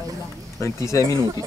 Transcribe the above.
26 minuti.